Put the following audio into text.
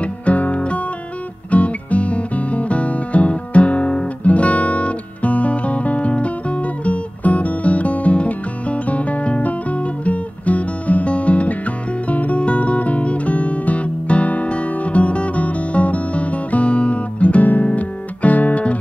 (no speech)